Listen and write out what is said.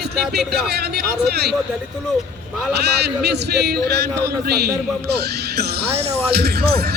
ఆ రోజుల్లో దళితులు మాల మాదిగలు దూరంగా ఉన్న సందర్భంలో ఆయన వాళ్ళ ఇంట్లో.